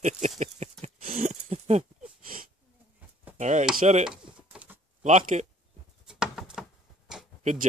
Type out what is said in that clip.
All right, shut it. Lock it. Good job.